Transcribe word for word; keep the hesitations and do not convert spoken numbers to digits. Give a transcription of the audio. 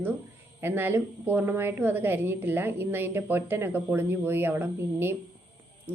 എന്നാലും പൂർണ്ണമായിട്ടും അത് കരിഞ്ഞിട്ടില്ല. ഇന്ന് അതിന്റെ പൊറ്റനൊക്കെ പൊളിഞ്ഞു പോയി. അവിടെ പിന്നെയും.